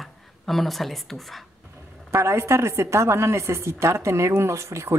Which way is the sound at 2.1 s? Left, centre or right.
Right.